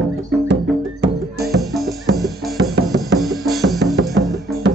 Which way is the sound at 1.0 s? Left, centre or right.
Right.